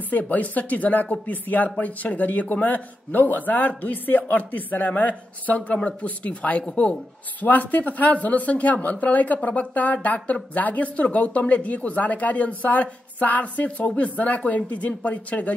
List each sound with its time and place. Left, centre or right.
0.1 s speech: left
7.4 s speech: left